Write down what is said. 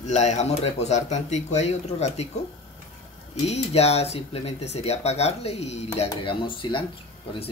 La dejamos reposar tantico ahí, otro ratico, y ya simplemente sería apagarle y le agregamos cilantro. Por encima.